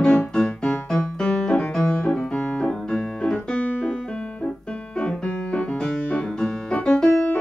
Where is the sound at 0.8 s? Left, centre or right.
Centre.